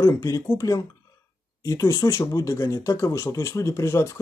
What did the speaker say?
Крым перекуплен, и то есть Сочи будет догонять. Так и вышло. То есть люди приезжают в